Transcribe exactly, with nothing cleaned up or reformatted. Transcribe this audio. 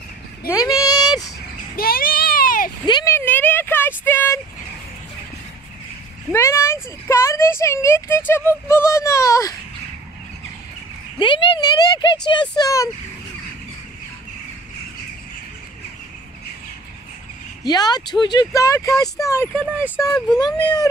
Demir! Demir! Demir nereye kaçtın? Meral kardeşin gitti, çabuk bul onu. Demir nereye kaçıyorsun? Ya çocuklar kaçtı arkadaşlar, bulamıyorum.